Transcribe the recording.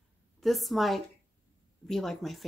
This might be like my